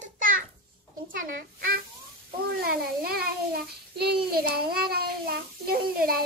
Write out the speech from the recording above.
됐다. 괜찮아. 아, 올라랄라랄라 룰루랄라랄라 룰루랄.